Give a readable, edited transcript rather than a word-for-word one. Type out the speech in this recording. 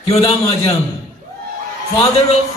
Kyoda Majam, father of